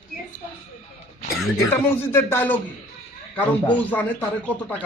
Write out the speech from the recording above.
এটা মসজিদের ডায়লগই, কারণ বউ জানে তারে কত টাকা।